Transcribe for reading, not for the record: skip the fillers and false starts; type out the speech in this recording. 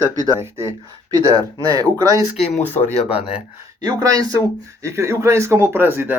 Підер, ти, підер, не, український мусор єбане. І українцю, і українському президенту.